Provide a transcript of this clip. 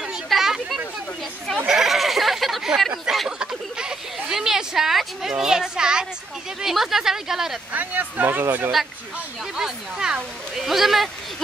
Tak, do piekarnika. Sałatkę do piekarnika. Wymieszać. Wymieszać i żeby I można zalać galaretką. Można zalać. Tak. Żeby stał. Możemy.